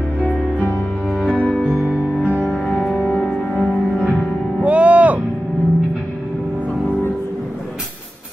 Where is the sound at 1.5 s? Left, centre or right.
Centre.